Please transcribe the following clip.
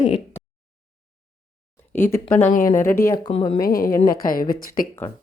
ಇಟ್ಟು. ಇದಿಪ್ಪ ನಂಗೆ ಏನು ರೆಡಿ ಹಾಕುಂಬೊಮ್ಮೆ ಎಣ್ಣೆ ಕಾಯಿ വെച്ചിട്ടിക്കണം.